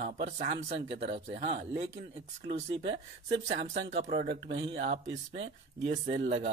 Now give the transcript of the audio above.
पर सैमसंग की तरफ से। हाँ, लेकिन एक्सक्लूसिव है, सिर्फ सैमसंग का प्रोडक्ट में ही आप इसमें ये सेल लगा।